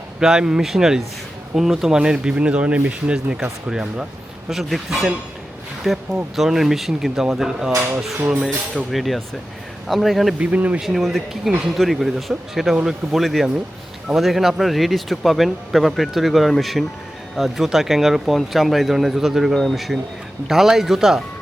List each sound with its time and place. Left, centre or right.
0.2 s speech: centre
4.4 s speech: centre
8.7 s speech: centre
10.3 s speech: right
10.8 s speech: centre